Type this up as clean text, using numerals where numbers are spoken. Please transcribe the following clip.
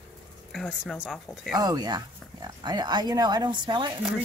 Oh, it smells awful too. Oh yeah, yeah. I you know, I don't smell it. And the